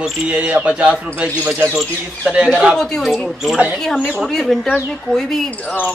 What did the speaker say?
होती है या 50 रुपए की बचत होती है, इस तरह अगर आप होती होगी। जोड़ें। हमने पूरी विंटर्स में कोई भी।